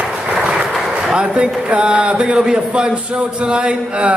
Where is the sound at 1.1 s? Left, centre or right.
Centre.